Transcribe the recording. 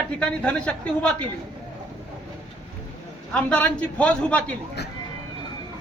ठिकाणी धनशक्ती उभा केली, आमदारांची फौज उभा केली.